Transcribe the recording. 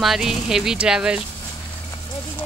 हमारी heavy driver.